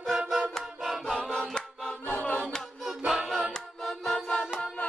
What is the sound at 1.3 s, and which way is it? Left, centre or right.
Choir, centre.